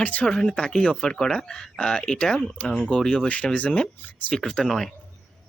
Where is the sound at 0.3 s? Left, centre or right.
Centre.